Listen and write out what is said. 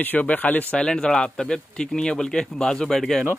शोएब भाई खाली साइलेंट, ज़रा तबीयत ठीक नहीं है बोल के बाजू बैठ गए नो।